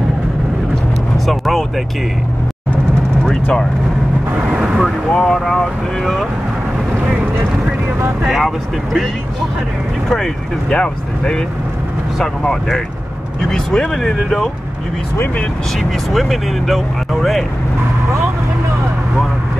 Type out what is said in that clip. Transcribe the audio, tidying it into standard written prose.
Something wrong with that kid. Retard. Pretty water out there. There ain't nothing pretty about that. Galveston Beach. Water. You crazy. It's Galveston, baby. You talking about dirty. You be swimming in it though. You be swimming. She be swimming in it though. I know that. Roll the window up. Going up to